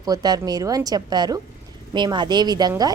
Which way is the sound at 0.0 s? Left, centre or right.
Centre.